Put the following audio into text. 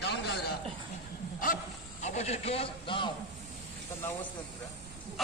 Down కాదురా, up. Opposite down. నవ్వు వస్తుందిరా.